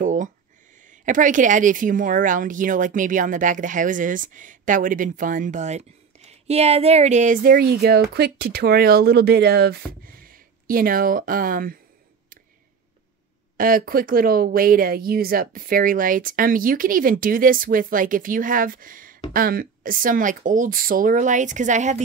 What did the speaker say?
Cool. I probably could have added a few more around, you know, like maybe on the back of the houses. That would have been fun, but yeah, there it is. There you go. Quick tutorial, a little bit of, you know, a quick little way to use up fairy lights. You can even do this with, like, if you have some like old solar lights, because I have